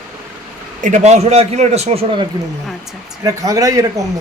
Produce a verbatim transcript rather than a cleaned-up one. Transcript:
এটা বারোশো টাকা কিলো, এটা ষোলোশো টাকা কিলো। আচ্ছা আচ্ছা। এটা খাগড়াই, এটা কম।